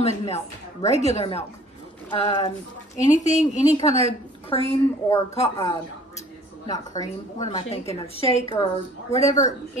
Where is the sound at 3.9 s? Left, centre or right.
Right.